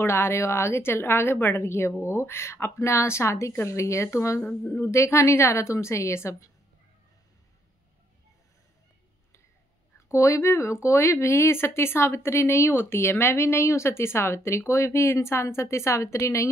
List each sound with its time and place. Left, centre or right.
0.0 s a woman's voice: left
10.1 s speech: left